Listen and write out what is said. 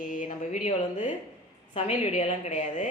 நம்ம வீடியோவில் வந்து சமையல் வீடியோலாம் கிடையாது.